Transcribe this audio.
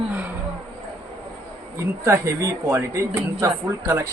ఇంత heavy quality, ఇంత full collection.